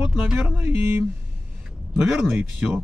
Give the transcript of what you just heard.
Вот, наверное, и все.